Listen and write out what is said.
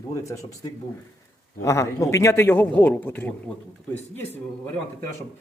Підводиться, щоб стик був. Ага, ну, підняти його вгору потрібно. Вот. Тобто є варіанти те, щоб.